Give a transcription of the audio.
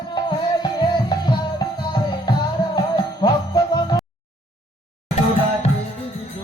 ভক্তগণ। তোরা কে দিবি?